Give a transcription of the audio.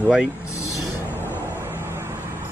Lights.